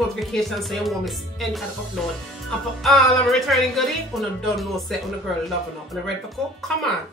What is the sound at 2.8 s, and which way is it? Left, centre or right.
Speech, centre.